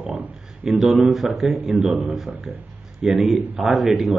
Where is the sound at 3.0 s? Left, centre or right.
Centre.